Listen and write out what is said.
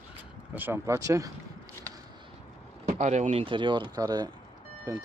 Așa îmi place. Are un interior care pentru